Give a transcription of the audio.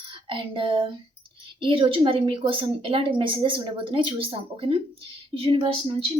And ఈరోజు మరి మీకోసం ఎలాంటి మెసేజెస్ ఉండబోతున్నాయి చూస్తాం, ఓకేనా? యూనివర్స్ నుంచి.